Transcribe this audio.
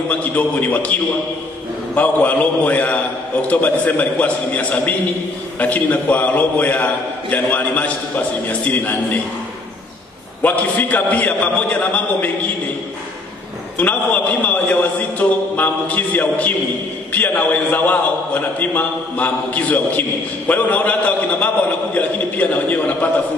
Nyuma kidogo ni Wakilwa ambao kwa robo ya Oktoba Disemba ilikuwa 70%, lakini na kwa robo ya Januari Machi tuko 64%. Wakifika pia, pamoja na mambo mengine, tunapowapima wajawazito maambukizi ya ukimwi, pia na wenza wao wanapima maambukizo ya ukimwi. Kwa hiyo unaona hata wakina baba wanakuja, lakini pia na wenyewe wanapata.